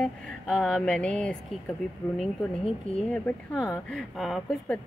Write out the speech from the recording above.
मैंने इसकी कभी प्रूनिंग तो नहीं की है, बट हाँ कुछ।